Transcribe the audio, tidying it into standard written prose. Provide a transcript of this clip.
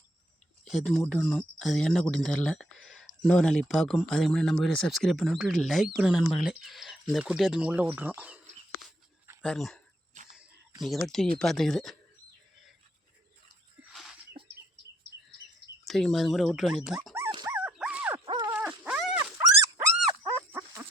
எடுத்து விட்டுடணும். அது என்ன குட்டின்னு தெரில, இன்னொரு நாளைக்கு பார்க்கும். அதுக்கு முன்னாடி நம்ம வீடியோ சப்ஸ்கிரைப் பண்ணி விட்டு லைக் பண்ணுங்க நண்பர்களே. இந்த குட்டியை எடுத்து உள்ளே விட்டுரும் பாருங்கள். இன்றைக்கி தான் தூக்கி பார்த்துக்குது. தூக்கி அது கூட விட்டுற வேண்டியது தான்.